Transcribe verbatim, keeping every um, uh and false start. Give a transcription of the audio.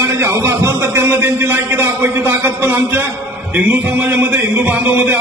हौस असेल तर त्यांना त्यांची लायकी दाखवायची ताकद पण आमच्या हिंदू समाजामध्ये, हिंदू बांधवामध्ये.